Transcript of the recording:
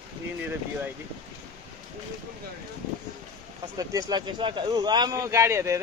यहीँनिर BYD कस्तो Tesla Tesla ऊ आमा गाडीहरू हेर।